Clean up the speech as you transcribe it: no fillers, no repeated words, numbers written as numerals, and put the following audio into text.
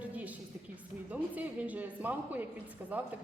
Твердіший такий в своїй думці, він же змалку, як він сказав, так.